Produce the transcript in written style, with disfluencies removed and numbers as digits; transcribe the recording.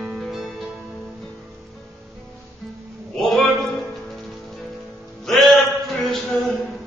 Warden, let a prisoner.